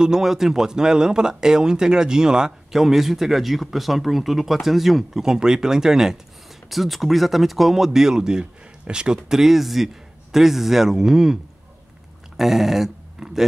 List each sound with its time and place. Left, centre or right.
0.0 s a man's voice: centre
6.7 s a man's voice: centre
12.4 s speech: centre